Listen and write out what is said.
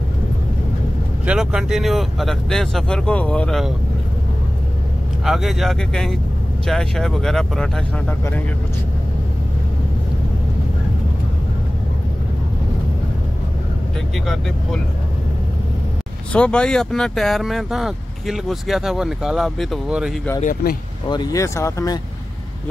चलो कंटिन्यू रखते हैं सफ़र को और आगे जाके कहीं चाय शाय वगैरह पराठा शराठा करेंगे कुछ। टैंकी कर दे फुल। सो भाई अपना टायर में था किल घुस गया था, वो निकाला अभी, तो वो रही गाड़ी अपनी। और ये साथ में।